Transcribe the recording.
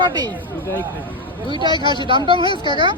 দুইটাই খাসি। দাম টাম হয়েছে কাকা?